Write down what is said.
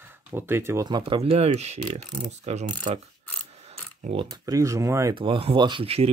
Вот эти вот направляющие, ну, скажем так, вот, прижимает вашу черепаху.